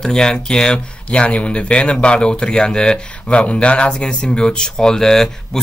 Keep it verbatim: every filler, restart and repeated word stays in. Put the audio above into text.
O'tirgan kim, ya'ni unda Venom barda o'tirgandi va undan ozgina simbiot tushib qoldi. Bu.